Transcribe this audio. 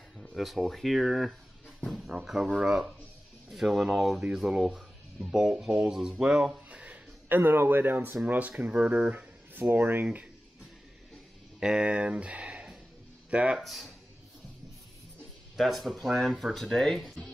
This hole here, I'll cover up, fill in all of these little bolt holes as well. And then I'll lay down some rust converter flooring, and that's the plan for today.